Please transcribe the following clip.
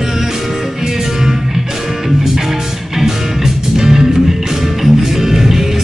(no speech)